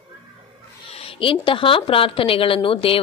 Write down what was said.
ಇಂತಹ ಪ್ರಾರ್ಥನೆಗಳನ್ನು ದೇವ.